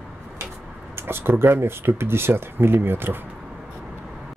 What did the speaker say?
С кругами в 150 миллиметров.